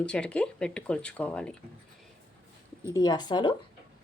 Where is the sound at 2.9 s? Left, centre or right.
Centre.